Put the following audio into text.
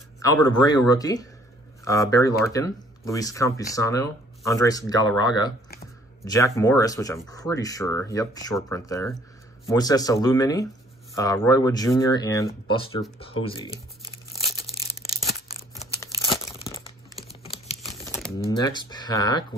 Albert Abreu rookie, Barry Larkin, Luis Campusano, Andres Galarraga, Jack Morris, which I'm pretty sure, yep, short print there, Moises Alou mini, Roy Wood Jr., and Buster Posey. Next pack,